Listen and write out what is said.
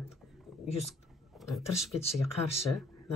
Yuz tirishib ketishiga qarshi.